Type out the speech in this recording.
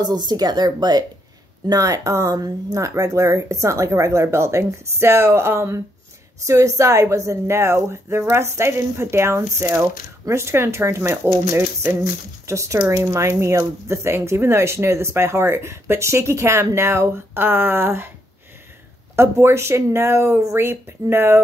Puzzles together, but not regular. It's not like a regular building. So, suicide was a no. The rest I didn't put down, so I'm just going to turn to my old notes and just to remind me of the things, even though I should know this by heart. But shaky cam, no. Abortion, no. Rape, no.